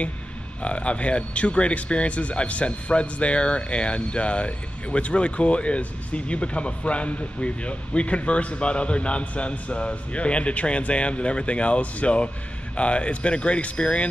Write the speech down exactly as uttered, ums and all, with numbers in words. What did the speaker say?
Uh, I've had two great experiences. I've sent friends there, and uh, what's really cool is, Steve, you become a friend. We Yep. we converse about other nonsense, uh, Yeah. Bandit Trans Ams and everything else. So uh, it's been a great experience.